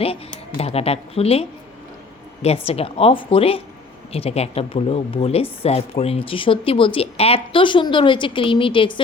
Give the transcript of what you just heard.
ঢাকাটা খুলে গ্যাসটাকে অফ করে এটাকে একটা বলে সার্ভ করে নিচ্ছি। সত্যি বলছি, এত সুন্দর হয়েছে, ক্রিমি টেক্সচার।